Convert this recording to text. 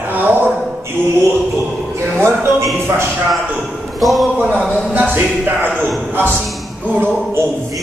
Ahora. E o morto, Y el muerto, enfaixado, todo con las vendas, deitado, así duro, ouviu.